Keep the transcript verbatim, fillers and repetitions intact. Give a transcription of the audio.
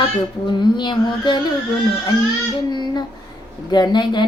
పుణ్యము కలుగును అంజన్న. గనగన.